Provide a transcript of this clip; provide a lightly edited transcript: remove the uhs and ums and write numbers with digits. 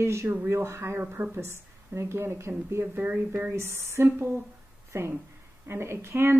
Is your real higher purpose? And again, it can be a very, very simple thing. And it can